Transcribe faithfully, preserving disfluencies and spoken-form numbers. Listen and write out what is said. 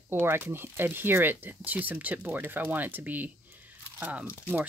Or I can adhere it to some chipboard if I want it to be um, more.